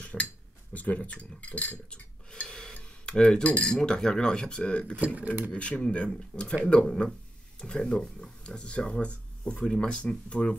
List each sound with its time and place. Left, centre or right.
0.0 s dishes: centre
0.7 s cutlery: left
2.4 s cutlery: centre
4.9 s speech: right
5.5 s speech: centre